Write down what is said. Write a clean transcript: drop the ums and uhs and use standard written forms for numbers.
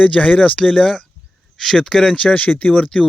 जाहीर असलेल्या शेतकऱ्यांच्या शेतीवरती.